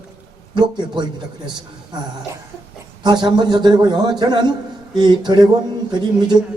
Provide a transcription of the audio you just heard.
높게 보입니다. 그래서 다시 한번 인사드리고요. 저는 이 드래곤 드림뮤직.